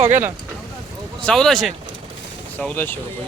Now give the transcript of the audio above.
हो गेला 1400, 1400 रुपये.